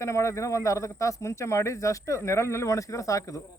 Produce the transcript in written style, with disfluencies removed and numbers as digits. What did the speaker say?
ಮಾಡೋ ದಿನ ಒಂದು ಅರ್ಧ ತಾಸು ಮುಂಚೆ ಮಾಡಿ ಜಸ್ಟ್ ನೆರಳಿನಲ್ಲಿ ಒಣಗಿಸಿದ್ರೆ ಸಾಕಿದು.